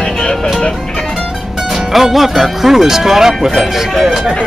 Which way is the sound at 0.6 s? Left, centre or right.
Left.